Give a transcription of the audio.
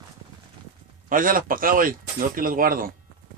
Váyalas para acá, güey. Yo aquí las guardo.